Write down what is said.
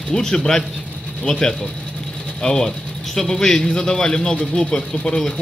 Лучше брать вот эту. Вот. Чтобы вы не задавали много глупых, тупорылых.